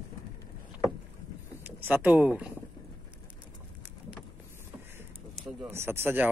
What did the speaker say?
Satu. Satu saja.